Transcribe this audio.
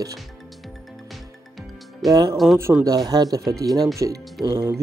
Və onun üçün də hər dəfə deyirəm ki,